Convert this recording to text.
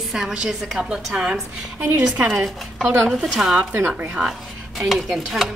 Sandwiches a couple of times, and you just kind of hold on to the top. They're not very hot, and you can turn them.